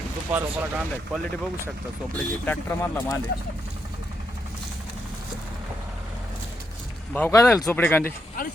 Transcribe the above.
दुपार चोपडा कांदा आहे, क्वालिटी बघू शकता चोपड्याची. ट्रॅक्टर मारला माल आहे. भाव काय झाले चोपडे कांदे?